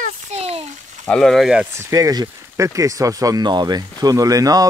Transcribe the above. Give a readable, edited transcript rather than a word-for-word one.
Allora ragazzi, spiegaci perché sono 9. Sono le 9.